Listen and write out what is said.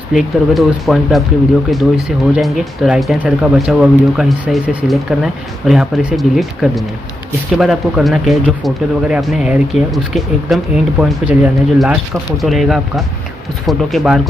Split करोगे तो उस पॉइंट पे आपके वीडियो के दो हिस्से हो जाएंगे। तो right hand side का बचा हुआ वीडियो का हिस्सा इसे सिलेक्ट करना है और यहाँ पर इसे डिलीट कर देना है। इसके बाद आपको करना क्या है, जो फोटोज़ वगैरह आपने ऐड किया है उसके एकदम एंड पॉइंट पे चले जाना है। जो लास्ट का फोटो रहेगा आपका उस फोटो के बार को।